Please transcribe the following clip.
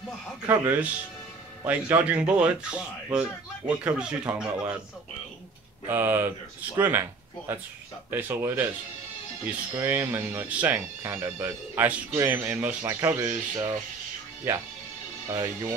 Covers? Like dodging bullets, but what covers are you talking about, lad? Screaming. That's basically what it is. You scream and like sing, kinda, but I scream in most of my covers, so yeah. You